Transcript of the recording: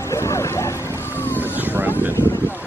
Shrimp and